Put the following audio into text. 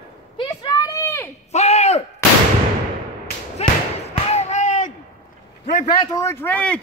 He's ready! Fire! Cease firing! Prepare to retreat!